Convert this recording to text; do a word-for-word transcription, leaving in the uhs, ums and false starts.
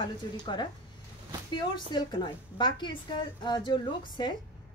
বালুচুরি করা, pure silk নয়। बाकी इसका जो लुक्स है।